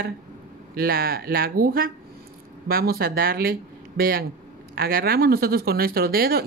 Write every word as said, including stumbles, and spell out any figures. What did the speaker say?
La, la aguja, vamos a darle, vean, agarramos nosotros con nuestro dedo.